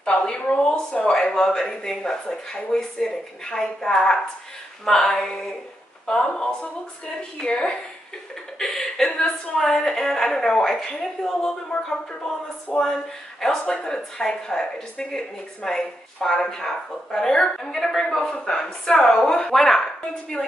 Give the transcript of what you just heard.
Belly roll, so I love anything that's like high-waisted and can hide that. My bum also looks good here in this one, and I don't know, I kind of feel a little bit more comfortable in this one. I also like that it's high cut. I just think it makes my bottom half look better. I'm gonna bring both of them, so why not? It's going to be like